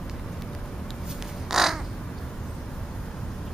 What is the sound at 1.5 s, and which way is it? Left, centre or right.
Crow, centre.